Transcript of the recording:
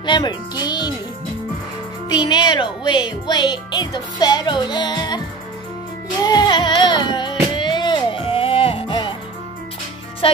Lamborghini. Dinero, wait, wait, it's the federal, yeah. Yeah. So.